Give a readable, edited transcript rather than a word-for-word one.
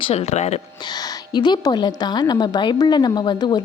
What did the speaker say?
சொல்கிறாரு. இதே போல தான் நம்ம பைபிளில் நம்ம வந்து ஒரு